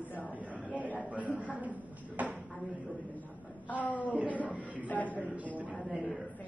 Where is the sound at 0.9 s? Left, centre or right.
Right.